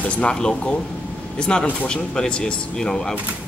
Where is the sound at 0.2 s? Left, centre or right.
Centre.